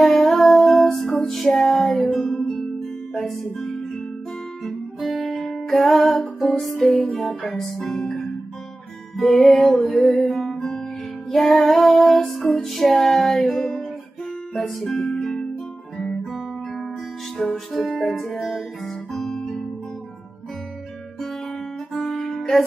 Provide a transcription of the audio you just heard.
Я скучаю по тебе, как пустыня по снегам белым. Я скучаю по тебе. Что ж тут поделать?